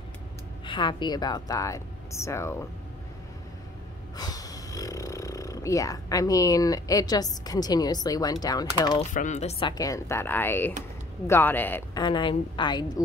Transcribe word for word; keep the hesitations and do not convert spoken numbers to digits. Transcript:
happy about that. So yeah, I mean, it just continuously went downhill from the second that I got it, and I, I